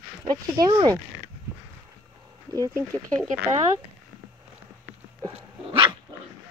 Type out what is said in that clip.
What you doing? Do you think you can't get back?